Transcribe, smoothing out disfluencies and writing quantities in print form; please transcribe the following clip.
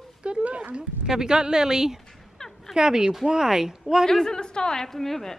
Good luck. Gabby got Lily. Gabby, why? Why do you It was in the stall. I have to move it.